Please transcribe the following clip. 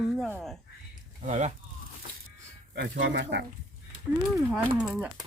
อร่อย อร่อยป่ะ เอาช้อนมาตัก หอยทำไมเนี่ย